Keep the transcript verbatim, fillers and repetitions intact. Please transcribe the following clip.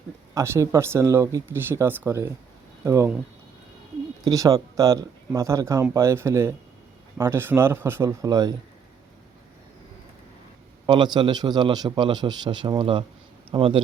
আশি পার্সেন্ট লোকই কৃষিকাজ করে এবং কৃষক তার মাথার ঘাম পায়ে ফেলে মাঠে সোনার ফসল ফলায়। বলা চলে সুজলা সুফলা শস্য শ্যামলা আমাদের।